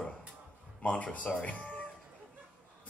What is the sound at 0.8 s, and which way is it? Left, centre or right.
Speech, left.